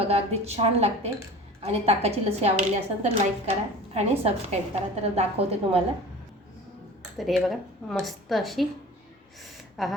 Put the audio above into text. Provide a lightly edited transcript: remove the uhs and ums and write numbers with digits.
बघा, अगदी छान लागते. आणि ताकाची लस्सी आवडली असेल तर लाईक करा आणि सबस्क्राईब करा. तर दाखवते तुम्हाला. तर हे बघा, मस्त अशी. आहा.